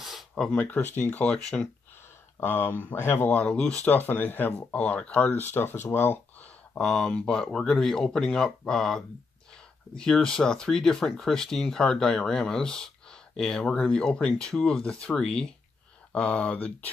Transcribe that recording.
Of my Christine collection. I have a lot of loose stuff and I have a lot of carded stuff as well. But we're going to be opening up. Here's three different Christine card dioramas, and we're going to be opening two of the three. The